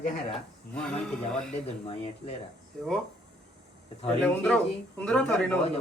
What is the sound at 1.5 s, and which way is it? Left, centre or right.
Speech, centre.